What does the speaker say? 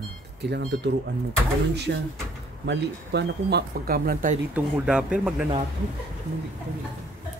Kailangan tuturuan mo pa. Ganun siya. Mali pa. Naku, pagkamalan tayo ditong hold-upper, magnanakaw. Mali pa. Mali pa.